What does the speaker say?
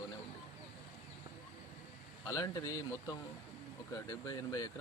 ఉంది. అలాంటిది మొత్తం ఒక 70-80 ఎకరాలు.